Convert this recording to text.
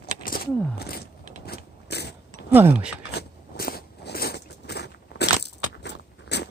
아유, 시원해.